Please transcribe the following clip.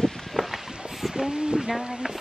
It's very nice.